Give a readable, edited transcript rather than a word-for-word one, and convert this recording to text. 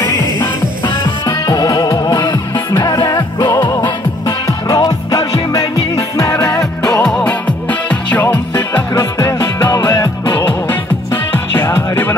Ой, смереко, розкажи мені, смереко, чом ти так ростеш далеко? Чарівна.